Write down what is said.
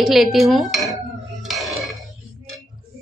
लेती हूँ।